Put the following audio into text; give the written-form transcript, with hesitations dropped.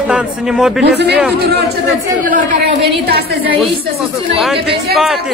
Să ne mobilizăm. Mulțumim tuturor cetățenilor care au venit astăzi aici să susțină independența.